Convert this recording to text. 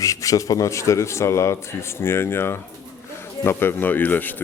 Przez ponad 400 lat istnienia na pewno ileś tych